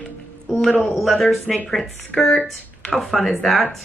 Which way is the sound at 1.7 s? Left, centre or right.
Centre.